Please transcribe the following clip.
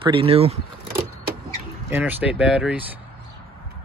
Pretty new Interstate batteries.